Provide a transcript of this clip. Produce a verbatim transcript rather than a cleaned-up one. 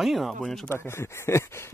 Slanina, alebo niečo také.